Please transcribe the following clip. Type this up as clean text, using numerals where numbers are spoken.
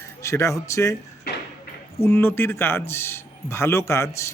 সেটা হচ্ছে উন্নতির কাজ, ভালো কাজ।